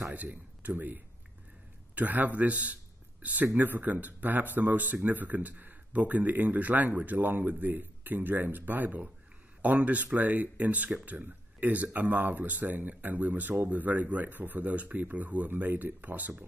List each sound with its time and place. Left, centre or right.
0.1 s speech: right